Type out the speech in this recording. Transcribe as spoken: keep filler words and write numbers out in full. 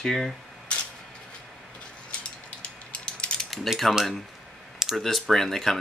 Here. They come in, for this brand, they come